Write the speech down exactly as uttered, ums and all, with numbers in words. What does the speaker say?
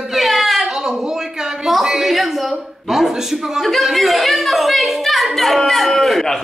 Dicht, alle horeca weer Behalve de dicht. Jumbo. Behalve de supermarkt. We kunnen nu de Jumbo feest. Ja.